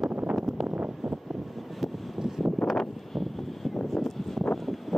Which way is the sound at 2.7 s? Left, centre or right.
Centre.